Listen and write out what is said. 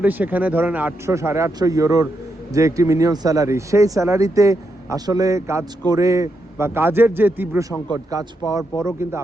সেখানে ধরেন 800 850 ইউরোর যে একটি মিনিমাম স্যালারি, সেই স্যালারিতে আসলে কাজ করে বা কাজের যে তীব্র সংকট, কাজ পাওয়ার পরও কিন্তু।